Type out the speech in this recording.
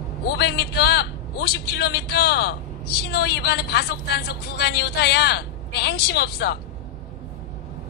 500m 앞 50km 신호 위반 과속 단속 구간이우다양. 맹심 없어.